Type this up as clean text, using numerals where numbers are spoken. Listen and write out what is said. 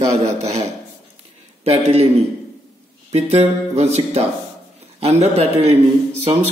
कहा जाता है। पैट्रिलिनी, पितृवंशिकता। Under patrilineal, sons.